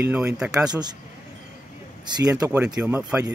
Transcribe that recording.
90 casos, 142